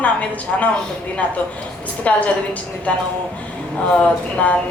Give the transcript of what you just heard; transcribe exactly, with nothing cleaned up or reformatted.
నా మీద చాలా ఉంటుంది. నాతో పుస్తకాలు చదివించింది తను. ఆ, నా.